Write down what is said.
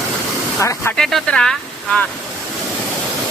అరే అటెటొత్తరా?